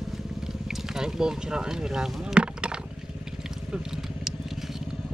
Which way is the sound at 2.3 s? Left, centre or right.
Right.